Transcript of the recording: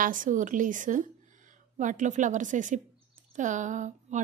Glass ఉర్లీస్ వాటిలో flowers వేసి.